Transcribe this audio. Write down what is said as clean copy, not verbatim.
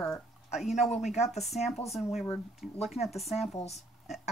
You know, when we got the samples and we were looking at the samples,